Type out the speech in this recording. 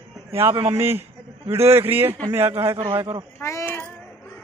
यहाँ पे mummy video देख रही है। मम्मी हाय करो, हाय करो। हाय।